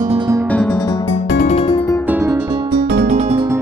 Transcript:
(no speech)